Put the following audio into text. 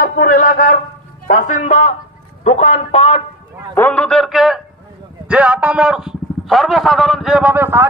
এলাকার বাসিন্দা দোকানপাট বন্ধুদেরকে যে আপামর সর্বসাধারণ যেভাবে সাহায্য।